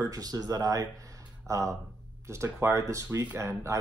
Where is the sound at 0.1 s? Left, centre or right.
Right.